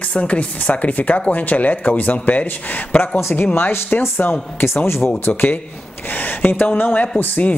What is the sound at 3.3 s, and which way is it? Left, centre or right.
Speech, left.